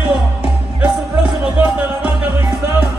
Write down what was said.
Es el próximo corte de la marca registrada.